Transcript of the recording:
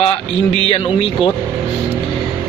Hindi yan umikot.